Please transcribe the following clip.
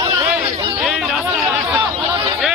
এই রাস্তা।